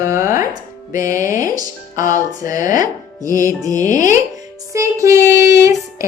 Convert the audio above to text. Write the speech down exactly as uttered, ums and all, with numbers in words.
Dört, beş, altı, yedi, sekiz.